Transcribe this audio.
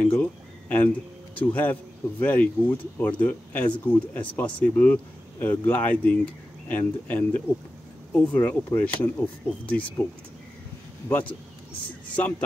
Angle and to have very good or the as good as possible gliding and overall operation of this boat. But sometimes.